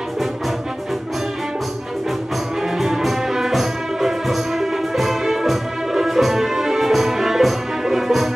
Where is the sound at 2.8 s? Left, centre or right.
Centre.